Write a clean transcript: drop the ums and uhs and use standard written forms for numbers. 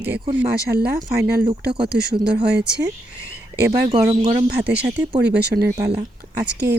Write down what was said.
দেখুন মাশাআল্লাহ, ফাইনাল লুকটা কত সুন্দর হয়েছে। এবার গরম গরম ভাতের সাথে পরিবেশনের পালা। আজকে এই